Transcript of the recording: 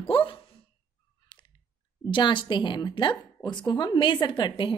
को जांचते हैं, मतलब उसको हम मेजर करते हैं।